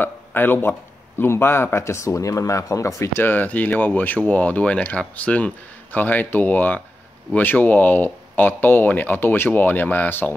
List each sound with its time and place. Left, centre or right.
0.0 s speech: left
3.3 s speech: left